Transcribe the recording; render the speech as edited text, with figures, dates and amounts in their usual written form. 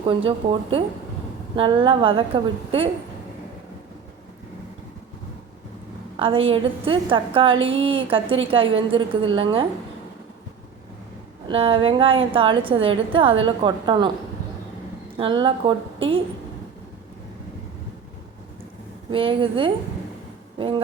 கொஞ்சம் போட்டு நல்லா வதக்க விட்டு அதை எடுத்து தக்காளி கத்திரிக்காய் வெந்திருக்குது இல்லைங்க, நான் வெங்காயம் தாளித்ததை எடுத்து அதில் கொட்டணும். நல்லா கொட்டி வேகுது.